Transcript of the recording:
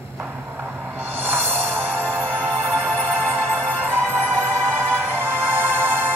(no speech)